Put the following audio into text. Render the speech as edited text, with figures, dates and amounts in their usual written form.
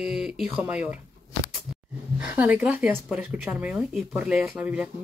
Hijo mayor. Vale, gracias por escucharme hoy y por leer la Biblia conmigo.